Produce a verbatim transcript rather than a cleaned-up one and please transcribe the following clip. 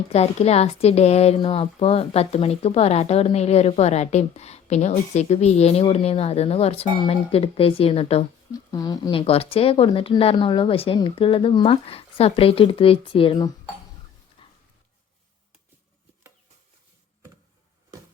പണിക്കാർക്ക് last day ആയിരുന്നു. അപ്പോൾ പത്ത് മണിക്ക് പൊറാട്ട കൊടുന്നതിൽ ഒരു പൊറാട്ടയും പിന്നെ ഉച്ചയ്ക്ക് ബിരിയാണി കൊടുന്നിരുന്നു. അതൊന്ന് കുറച്ച് ഉമ്മ എനിക്ക് എടുത്ത് വെച്ചിരുന്നു കേട്ടോ. ഞാൻ കുറച്ചേ കൊടുന്നിട്ടുണ്ടായിരുന്നുള്ളൂ, പക്ഷേ എനിക്കുള്ളത് ഉമ്മ സെപ്പറേറ്റ് എടുത്ത് വെച്ചിരുന്നു.